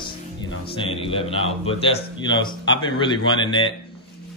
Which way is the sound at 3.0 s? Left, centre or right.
Centre.